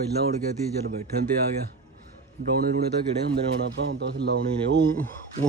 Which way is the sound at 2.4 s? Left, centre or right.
Right.